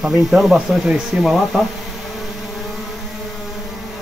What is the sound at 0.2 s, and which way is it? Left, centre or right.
Speech, centre.